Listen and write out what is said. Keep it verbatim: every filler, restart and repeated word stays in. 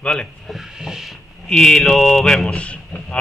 ¿Vale? Y lo vemos.